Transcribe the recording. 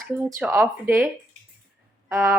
আজকে হচ্ছে off day.